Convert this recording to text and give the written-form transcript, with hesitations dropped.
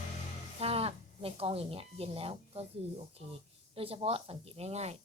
ถ้าในกองอย่างเงี้ยเย็นแล้วก็คือโอเค โดยเฉพาะสังเกตง่ายๆ